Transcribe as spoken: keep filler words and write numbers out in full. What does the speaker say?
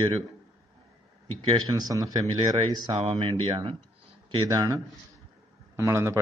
ഒരു ഇക്വേഷൻസ് ഒന്ന് ഫെമിലിയറൈസ് ആവാൻ വേണ്ടിയാണ്. ഇതാണ് നമ്മളന്ന്.